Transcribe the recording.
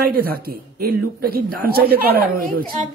সাইডে থাকে, এই লুকটা কি ডান সাইডে করা রয়েছে।